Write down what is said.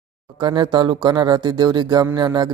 વાંકાનેર તાલુકાના રાતીદેવરી ગામના.